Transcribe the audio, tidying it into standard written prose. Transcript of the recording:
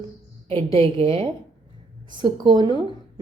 ಎಡ್ಡೆಗೆ, ಸುಕೋನು.